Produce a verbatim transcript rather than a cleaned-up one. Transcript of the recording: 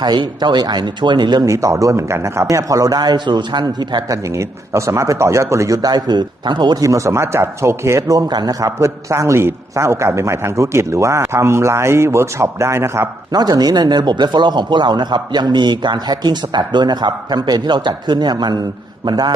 ช้เจ้า เอ ไอ ช่วยในเรื่องนี้ต่อด้วยเหมือนกันนะครับเนี่ยพอเราได้โซลูชันที่แพ็กกันอย่างนี้ เราสามารถไปต่อยอดกลยุทธ์ได้คือทั้ง Power Team เราสามารถจัด showcase ร่วมกันนะครับ เพื่อสร้าง lead สร้างโอกาสใหม่ๆทางธุรกิจ หรือว่าทำ live workshop ได้นะครับ นอกจากนี้ในในระบบ Referral ของพวกเรานะครับยังมีการ tracking stat ด้วยนะครับแคมเปญที่เราจัดขึ้นเนี่ยมันมันได้